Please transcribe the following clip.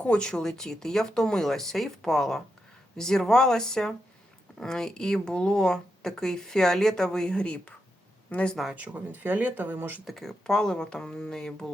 Хочу летіти, я втомилася і впала. Взірвалася, і було такий фіолетовий гріб. Не знаю, чого він фіолетовий, може, таке паливо там в неї було.